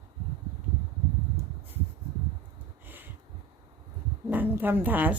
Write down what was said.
นั่งทำท่า